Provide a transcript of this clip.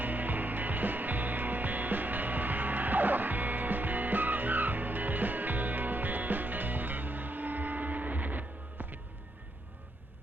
(no speech)